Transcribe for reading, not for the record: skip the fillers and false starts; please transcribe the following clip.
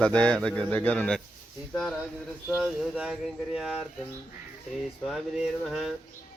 అదే దగ్గర ఉండండి. సీతారామచంద్ర స్వామి దేవతాకైంకర్యార్థం శ్రీ స్వామినే నమః.